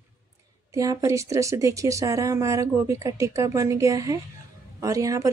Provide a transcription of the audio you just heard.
तो यहाँ पर इस तरह से देखिए सारा हमारा गोभी का टिक्का बन गया है। और यहाँ पर।